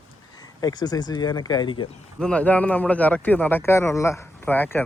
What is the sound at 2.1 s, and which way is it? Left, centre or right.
Speech, centre.